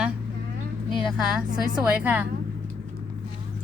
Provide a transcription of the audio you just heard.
นี่นะคะ สวยๆค่ะ